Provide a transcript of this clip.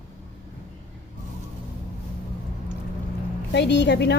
ใจดีค่ะพี่น้อง